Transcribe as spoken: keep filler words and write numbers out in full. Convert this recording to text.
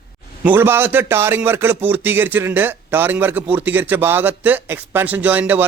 മുകൾ ഭാഗത്ത് ടാറിംഗ് വർക്കുകൾ പൂർത്തീകരിച്ചിട്ടുണ്ട്. ടാറിംഗ് വർക്ക് പൂർത്തീകരിച്ച ഭാഗത്ത് എക്സ്പാൻഷൻ ജോയിന്റിന്റെ.